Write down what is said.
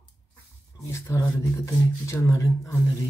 Ես տարարը դե կդնենք ճանարին աները։